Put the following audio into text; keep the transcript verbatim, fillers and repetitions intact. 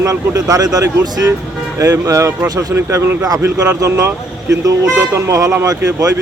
কোর্টে দাঁড়িয়ে দাঁড়িয়ে ঘুরছি এই প্রশাসনিক ট্রাইব্যুনালকে আপিল করার জন্য, কিন্তু ঊর্ধ্বতন মহল আমাকে ভয়।